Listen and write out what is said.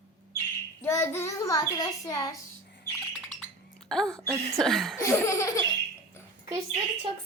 Gördünüz mü arkadaşlar? Ah, öptü. Kuşları çok.